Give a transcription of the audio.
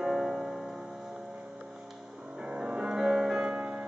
(no speech)